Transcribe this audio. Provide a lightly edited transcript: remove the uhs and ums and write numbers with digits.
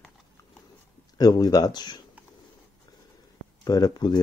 Habilidades para poder.